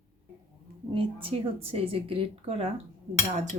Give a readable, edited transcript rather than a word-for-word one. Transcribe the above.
নিচ্ছি হচ্ছে এই যে গ্রেট করা গাজর।